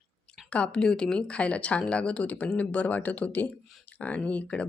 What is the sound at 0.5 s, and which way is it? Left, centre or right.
Speech, centre.